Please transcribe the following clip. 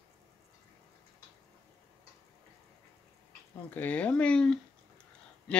Okay, I mean,